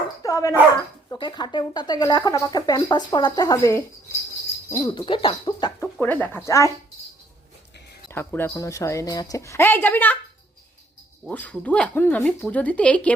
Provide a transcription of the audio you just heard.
উঠতে হবে না, তোকে খাটে উঠাতে গেলে এখন আমাকে প্যাম্পাস পরাতে হবে। ভুতুকে টাকটুক টাকটুক করে দেখাচ্ছে। আয়, ঠাকুর এখনো শয়নে আছে। এই যাবি না। ও শুধু এখন আমি পুজো দিতে এই।